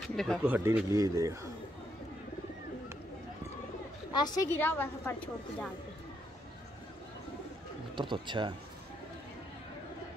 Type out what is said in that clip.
बिल्कुल हड्डी निकली है, देख। ऐसे गिरा हुआ था पर छोड़ के जाल पे। कबूतर तो अच्छा है।